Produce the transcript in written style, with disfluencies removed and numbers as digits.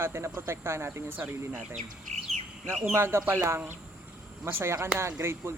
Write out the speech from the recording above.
Natin na protektahan natin yung sarili natin. Na umaga pa lang, masaya ka na, grateful.